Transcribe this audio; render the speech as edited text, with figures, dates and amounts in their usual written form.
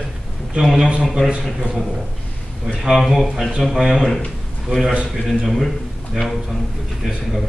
국정 운영 성과를 살펴보고 또 향후 발전 방향을 논의할 수 있게 된 점을 매우 저는 뜻깊게 생각을.